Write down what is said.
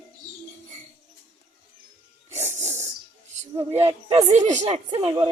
সবই একটা জিনিস রাখছে না ঘরে।